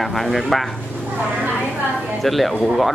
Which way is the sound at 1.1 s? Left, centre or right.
Right.